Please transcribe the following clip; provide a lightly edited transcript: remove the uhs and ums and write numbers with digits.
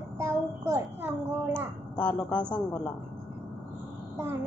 Taluka Sangola. Taluka Sangola.